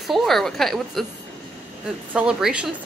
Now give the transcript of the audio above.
For? What kind? What's this? Celebration?